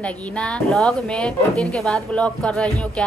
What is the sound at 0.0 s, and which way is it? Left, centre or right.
Speech, centre.